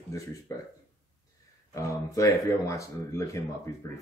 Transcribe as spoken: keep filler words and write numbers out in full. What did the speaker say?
Disrespect. Um, so yeah, if you haven't watched it, look him up. He's pretty.